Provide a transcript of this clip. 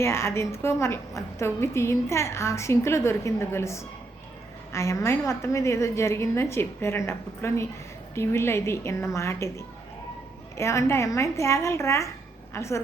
అది ఎందుకో మరి తవ్వి తీయింతే ఆ షింకులో దొరికింది గొలుసు. ఆ అమ్మాయిని మొత్తం మీద ఏదో జరిగిందని చెప్పారండి అప్పట్లోని టీవీలో. ఇది విన్న మాట ఇది. ఏమంటే ఆ అమ్మాయిని తేగలరా అసలు?